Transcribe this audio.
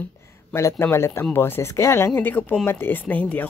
Malat na malat ang boses. Kaya lang, hindi ko po matiis na hindi ako